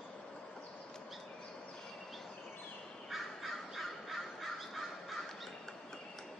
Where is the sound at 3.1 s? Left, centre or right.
Centre.